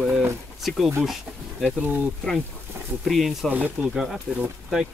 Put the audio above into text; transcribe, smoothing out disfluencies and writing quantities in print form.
Sickle bush, that little trunk or prehensile lip will go up. It'll take